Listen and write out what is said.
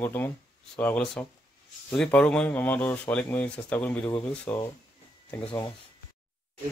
বৰ্তমান। চ' আগলৈ চাওক, যদি পাৰোঁ মই মামাহঁতৰ ছোৱালীক মই চেষ্টা কৰিম ভিডিঅ' কৰিবলৈ। So thank you so much.